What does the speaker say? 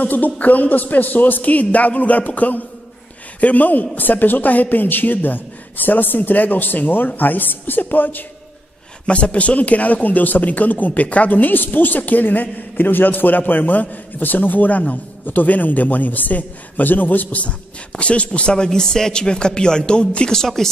Do cão das pessoas que davam lugar para o cão. Irmão, se a pessoa está arrependida, se ela se entrega ao Senhor, aí sim você pode. Mas se a pessoa não quer nada com Deus, está brincando com o pecado, nem expulse aquele, né? Que nem o Geraldo foi orar para a irmã e você, eu não vou orar não. Eu estou vendo um demônio em você, mas eu não vou expulsar. Porque se eu expulsar vai vir sete, vai ficar pior. Então fica só com esse.